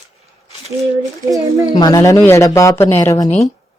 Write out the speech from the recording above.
మనలను ఎడబాప నేరవని.